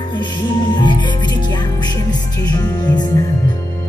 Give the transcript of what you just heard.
Leží, vždyť já už jen stěží ji znám.